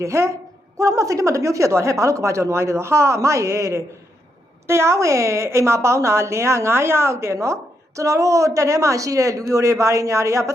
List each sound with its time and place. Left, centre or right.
0.0 s a woman's voice: right